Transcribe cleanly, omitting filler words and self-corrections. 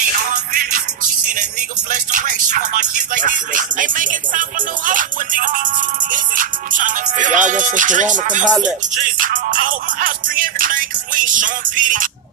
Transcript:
She seen a nigga flash the rack, she want my kids like this. Ain't making time for no hoe, a nigga be too busy. If y'all want some Corona, come holla at me. I hope my house bring everything, cause we ain't showing pity.